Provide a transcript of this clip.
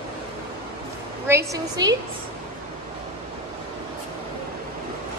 Racing seats.